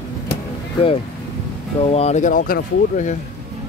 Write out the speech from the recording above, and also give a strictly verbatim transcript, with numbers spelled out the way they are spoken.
Okay, so uh, they got all kind of food right here.